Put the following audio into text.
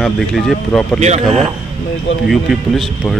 आप देख लीजिए प्रॉपर लिखा हुआ यूपी पुलिस।